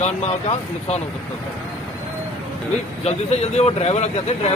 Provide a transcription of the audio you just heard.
जान माल का नुकसान हो सकता था। नहीं, जल्दी से जल्दी वो ड्राइवर कहते हैं, ड्राइवर।